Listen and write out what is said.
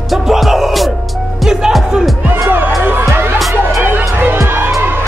The brotherhood is excellent. Let's go, Ace. Let's go, Ace.